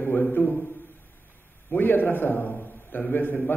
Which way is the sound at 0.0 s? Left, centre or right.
Left.